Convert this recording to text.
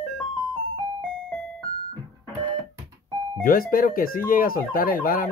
Yo espero que sí llegue a soltar el bar.